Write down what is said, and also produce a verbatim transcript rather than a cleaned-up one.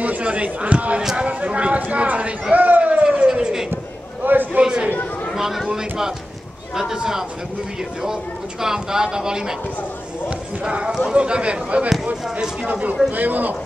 Přímočařej, trošku jeden. Dobrý, přímočařej, počkej, počkej, počkej, počkej. Dívej se, máme volný plat. Plete se nám to, nebudu vidět, jo? Počkám, tak a valíme. Super, pojď, zaber, zaber, pojď, hezky to bylo, to je ono.